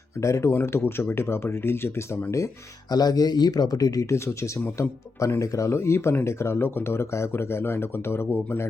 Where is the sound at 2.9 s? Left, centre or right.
Left.